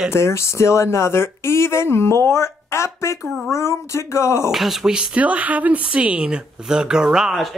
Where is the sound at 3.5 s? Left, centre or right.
Left.